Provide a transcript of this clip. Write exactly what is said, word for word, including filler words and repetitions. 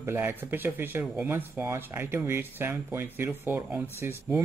Black. Special feature woman's watch, item weight seven point zero four ounces.